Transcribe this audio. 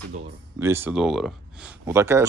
Долларов. 200 долларов. Вот такая.